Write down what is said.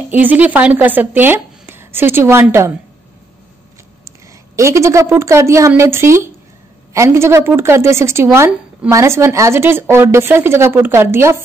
Easily find कर सकते हैं 61 टर्म। ए की जगह पुट कर दिया हमने 3, एन की जगह पुट कर दिया 61, -1 as it is, और डिफरेंस की जगह पुट कर दिया।